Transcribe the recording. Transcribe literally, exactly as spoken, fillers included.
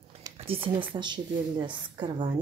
خديت هنا sachet ديال السكر vanillé.